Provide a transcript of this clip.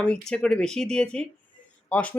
আমি ইচ্ছে করে বেশি দিয়েছি।